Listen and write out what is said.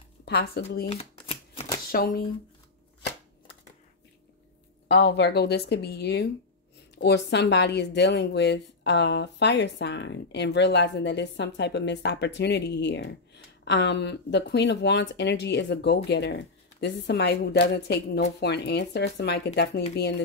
Possibly. Show me. Oh, Virgo, this could be you. Or somebody is dealing with a fire sign and realizing that there's some type of missed opportunity here. The Queen of Wands energy is a go-getter. This is somebody who doesn't take no for an answer. Somebody could definitely be in